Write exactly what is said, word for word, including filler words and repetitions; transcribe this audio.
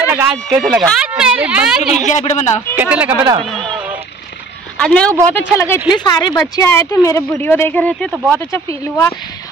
लगा आज कैसे लगा? आज मेरे आज कैसे लगा बताओ। आज मेरे को बहुत अच्छा लगा, इतने सारे बच्चे आए थे, मेरे वीडियो देख रहे थे तो बहुत अच्छा फील हुआ।